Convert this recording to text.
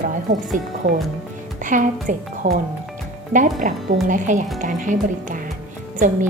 160 คน แพทย์ 7 คน ได้ปรับปรุงและขยายการให้บริการ จนมี